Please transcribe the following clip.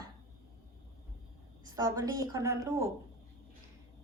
สตรอเบอรี่คนละลูก